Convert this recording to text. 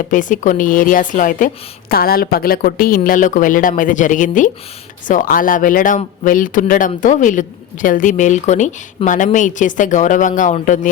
చెప్పేసి కొన్ని ఏరియాస్లో అయితే తాళాలు పగలకొట్టి ఇళ్ళలోకి వెళ్ళడం అయితే జరిగింది. సో అలా వెళ్తుండడంతో వీళ్ళు జల్దీ మేల్కొని మనమే ఇచ్చేస్తే గౌరవంగా ఉంటుంది.